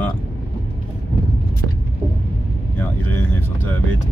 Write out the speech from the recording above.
Ja, iedereen heeft dat weet.